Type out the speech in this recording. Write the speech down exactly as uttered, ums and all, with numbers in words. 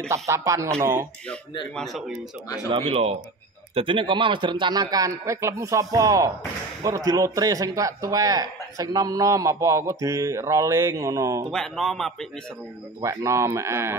Tap-tapan ngono. Ya bener. Masuk iki, masuk. Lah kuwi lho. Dadi nek koma wis direncanakan, kowe klubmu sapa? Engko harus dilotre sing tuwek-tuwek, sing nom-nom apa engko di rolling ngono. Tuwek nom apik wis seru. Tuwek nom, heeh.